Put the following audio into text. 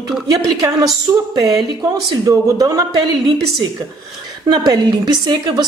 E aplicar na sua pele com auxílio do algodão na pele limpa e seca. Na pele limpa e seca,